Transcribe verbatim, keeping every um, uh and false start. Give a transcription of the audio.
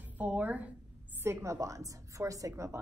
Four sigma bonds, four sigma bonds.